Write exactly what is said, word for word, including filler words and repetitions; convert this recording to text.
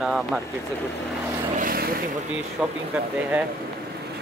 Market से कुछ छोटी मोटी शॉपिंग करते हैं।